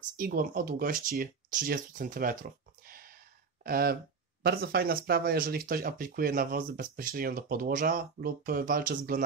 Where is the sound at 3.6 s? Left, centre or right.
Right.